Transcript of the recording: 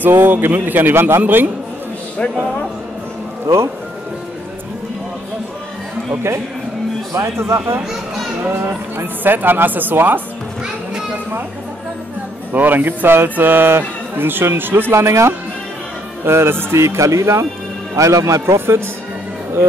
So gemütlich an die Wand anbringen. Zeig mal. So. Okay. Zweite Sache, ein Set an Accessoires. Nenne ich das mal. So, dann gibt es halt diesen schönen Schlüsselanhänger. Das ist die Kalila. I Love My Prophet.